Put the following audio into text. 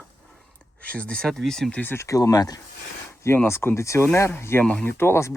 68 тисяч кілометрів. Є у нас кондиціонер, є магнітола з